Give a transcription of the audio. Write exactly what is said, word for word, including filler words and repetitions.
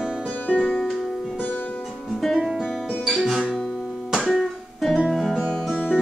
(no speech)